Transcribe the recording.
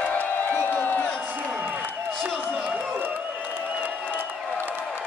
Vocal Création, Shaza.